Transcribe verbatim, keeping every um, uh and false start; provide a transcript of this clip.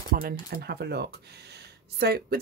On and, and have a look. So with